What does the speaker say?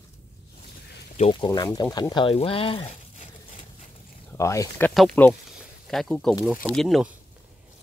Chuột còn nằm trong thảnh thơi quá. Rồi kết thúc luôn. Cái cuối cùng luôn, không dính luôn.